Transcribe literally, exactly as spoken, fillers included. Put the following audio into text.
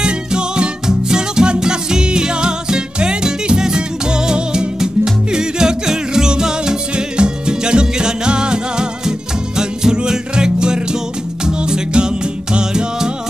Solo fantasías en ti se esfumó, y de aquel romance ya no queda nada, tan solo el recuerdo, doce campanadas.